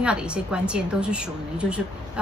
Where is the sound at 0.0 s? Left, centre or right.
Centre.